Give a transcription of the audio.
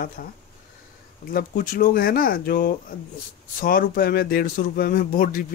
था। मतलब कुछ लोग हैं ना जो 100 रुपये में 150 रुपये में बोर्ड।